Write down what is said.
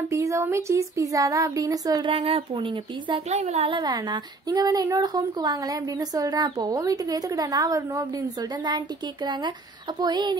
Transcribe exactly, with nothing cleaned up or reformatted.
பீஸாவுமே cheese pizza தான் அப்படின்னு சொல்கிறாங்க. அப்போ நீங்கள் பீஸாக்கெலாம் இவ்வளோ வேணாம், நீங்கள் வேணா என்னோட ஹோம்க்கு வாங்கலேன் அப்படின்னு சொல்கிறேன். அப்போ உன் வீட்டுக்கு எதுக்குடா நான் வரணும் அப்படின்னு சொல்லிட்டு அந்த ஆண்டி கேட்குறாங்க. அப்போ ஏ.